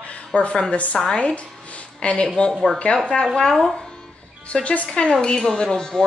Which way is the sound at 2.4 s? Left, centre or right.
Left.